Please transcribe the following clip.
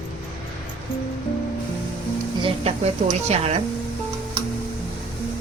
ह्याच्यात टाकूया थोडीशी हळद.